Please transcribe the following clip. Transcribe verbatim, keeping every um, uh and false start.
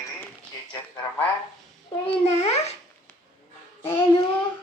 ఏం చేస్తున్నారమ్మా? నేనా? నేను.